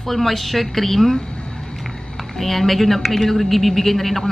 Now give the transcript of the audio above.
Full Moisture Cream. Ayan, medyo nagbibigay na rin ako.